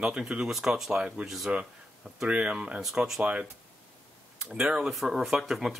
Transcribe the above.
Nothing to do with Scotchlite, which is a 3M and Scotchlite. They're reflective material.